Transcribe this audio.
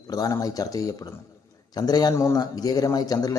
പ്രധാനമായി ചർച്ച ചെയ്യപ്പെടുന്നു. ചന്ദ്രയാൻ 3 വിജയകരമായി ചന്ദ്രനിൽ.